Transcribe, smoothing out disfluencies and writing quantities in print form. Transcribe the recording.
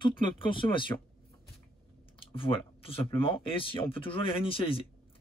Toute notre consommation. Voilà, tout simplement. Et si on peut toujours les réinitialiser.